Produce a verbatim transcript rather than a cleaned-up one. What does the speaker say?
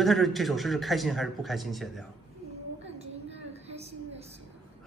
他这这首诗是开心还是不开心写的呀？嗯，我感觉应该是开心的写。